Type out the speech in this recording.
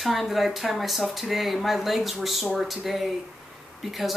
Time that I timed myself today, my legs were sore today because